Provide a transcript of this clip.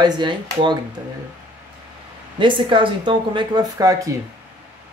É a incógnita, né? Nesse caso, então, como é que vai ficar aqui?